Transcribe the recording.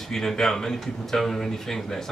Feeling down. Many people tell me many things. Like.